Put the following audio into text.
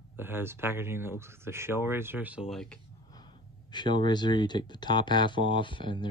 That has packaging that looks like the Shellraiser. So like Shellraiser, you take the top half off and